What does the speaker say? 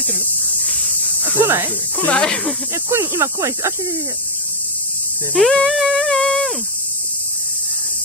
あ、来ない？来ない。いや、ここに今来ないです。あ、来た来た来た。